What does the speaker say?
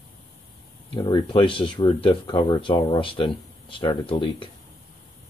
I'm going to replace this rear diff cover. It's all rusted, started to leak.